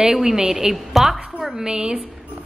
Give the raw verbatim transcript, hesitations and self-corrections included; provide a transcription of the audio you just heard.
Today we made a box fort maze.